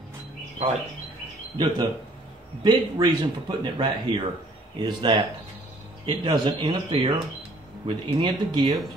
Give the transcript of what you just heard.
All right, the big reason for putting it right here is that it doesn't interfere with any of the give.